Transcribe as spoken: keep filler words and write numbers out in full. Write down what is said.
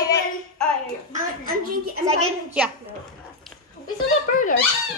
I'm, I'm drinking. I'm Second? Yeah. We still got burger.